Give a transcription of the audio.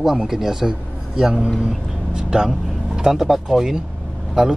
Uang mungkin ya yang sedang, dan tempat koin, lalu.